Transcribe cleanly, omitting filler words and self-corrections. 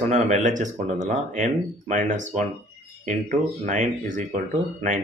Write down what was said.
சொன்னால் நம்ம LHS கொண்டு வந்துடலாம். N minus 1 into 9 is equal to 9.